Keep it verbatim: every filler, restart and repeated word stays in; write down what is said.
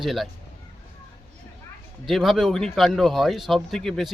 জেলায় যেভাবে অগ্নিকাণ্ড হয়, সব থেকে বেশি।